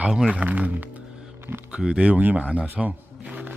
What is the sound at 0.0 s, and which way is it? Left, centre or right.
Speech, centre.